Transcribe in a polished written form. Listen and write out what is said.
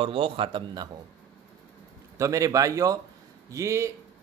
वो ख़त्म ना हो। तो मेरे भाइयों, ये।